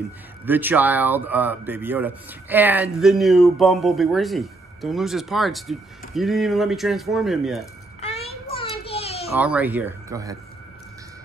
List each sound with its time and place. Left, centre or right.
0.5 s speech: centre
8.0 s child singing: centre
9.4 s speech: centre